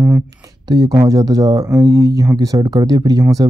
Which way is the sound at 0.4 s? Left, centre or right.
Centre.